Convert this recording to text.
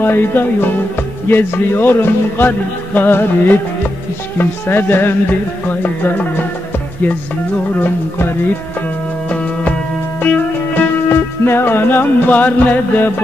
Fayda yok, geziyorum garip garip, hiç kimseden bir fayda yok, geziyorum garip garip. Ne anam var ne de.